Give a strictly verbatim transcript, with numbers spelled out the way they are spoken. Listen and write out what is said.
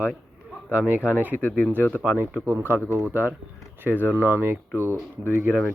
হয়। তো আমি এখানে শীতের দিন যেহেতু পানি একটু কম খাবে কবুতর, সেই জন্য আমি একটু দুই গ্রাম।